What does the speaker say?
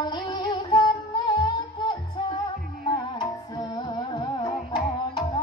Nalikane dek jaman semono.